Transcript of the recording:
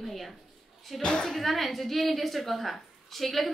ভাইয়া, সেটা হচ্ছে কি জানেন, যে ডিএনএ টেস্টের কথা, সেগুলো কিন্তু।